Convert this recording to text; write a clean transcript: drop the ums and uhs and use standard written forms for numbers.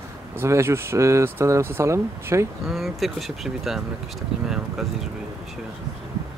Rozmawiałeś już z trenerem Sosalem dzisiaj? Tylko się przywitałem, jakoś tak nie miałem okazji, żeby się.